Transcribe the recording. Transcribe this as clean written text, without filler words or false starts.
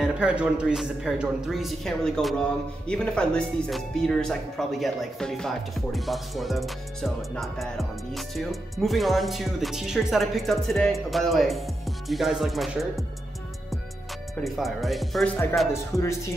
And a pair of Jordan 3s is a pair of Jordan 3s. You can't really go wrong. Even if I list these as beaters, I can probably get like 35 to 40 bucks for them. So not bad on these two. Moving on to the t-shirts that I picked up today. Oh, by the way, you guys like my shirt? Pretty fire, right? First, I grabbed this Hooters.